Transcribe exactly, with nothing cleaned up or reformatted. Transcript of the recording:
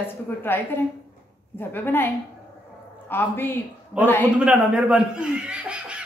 Recipe को try करें, घर पे बनाएं, आप भी और खुद बनाना, मेहरबानी।